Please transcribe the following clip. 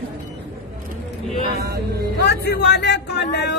Ó ti wọlé kanlẹ̀.